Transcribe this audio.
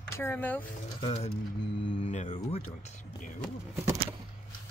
To remove? No, I don't know.